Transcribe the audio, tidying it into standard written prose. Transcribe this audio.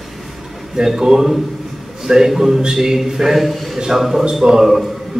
They could see different examples for.